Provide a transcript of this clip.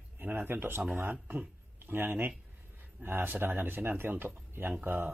Ini nanti untuk sambungan. Yang ini, nah, sedangkan yang di sini nanti untuk yang ke